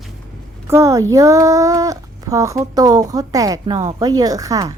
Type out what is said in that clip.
ก็เยอะ พอเขาโตเขาแตกหน่อก็เยอะค่ะ